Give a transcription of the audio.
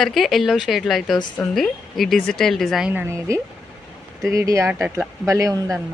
Yellow షేడ్లో అయితే వస్తుంది ఈ డిజిటల్ డిజైన్ అనేది. 3D art అట్లా భలే ఉందన్నమాట.